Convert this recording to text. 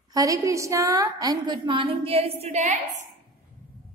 Hare Krishna and good morning dear students.